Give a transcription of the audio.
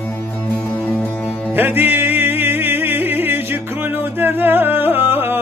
Hedî ji kul û derda.